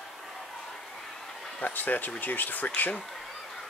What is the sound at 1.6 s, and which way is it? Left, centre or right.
Speech, left.